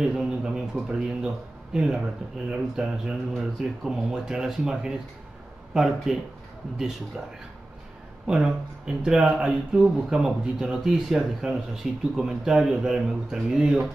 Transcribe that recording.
Donde un camión fue perdiendo en la ruta nacional número 3, como muestran las imágenes, parte de su carga. Bueno, entra a YouTube, busca Mapuchito Noticias, dejanos allí tu comentario, dale me gusta al video.